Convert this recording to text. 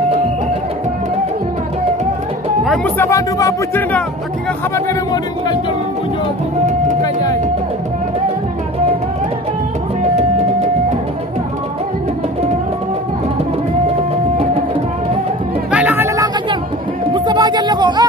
Waaye Moustapha Ndoubab bu Djirnda ak ki nga xamante ne moo di Ngagne Dione bu ñëw bu Gandiaye. La ilaha illallah, Ngagne Dione, Moustapha jël na ko.